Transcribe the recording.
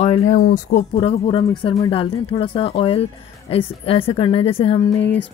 Oil है उसको पूरा का पूरा मिक्सर में डाल दें। थोड़ा सा ऑयल ऐसे करना है जैसे हमने ये।